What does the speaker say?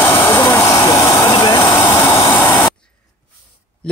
O zaman şişiyor. Hadi be.